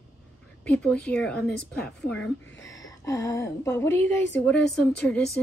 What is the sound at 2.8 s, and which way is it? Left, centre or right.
A woman's voice, centre.